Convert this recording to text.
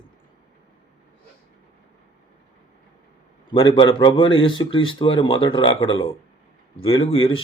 మరి మన ప్రభు అయిన యేసుక్రీస్తు వారి మొదటి రాకడలో వెలుగు.